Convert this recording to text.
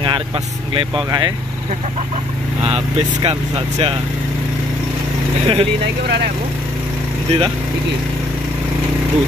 Ngarit pas nglepo kae. Habiskan saja. Lina iki ora nekmu? Endi ta? Iki.